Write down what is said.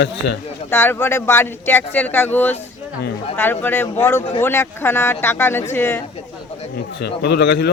আচ্ছা। তারপরে বাড়ির ট্যাক্সের কাগজ, তারপরে বড় ফোন একখানা, টাকা নেছে। আচ্ছা, কত টাকা ছিল?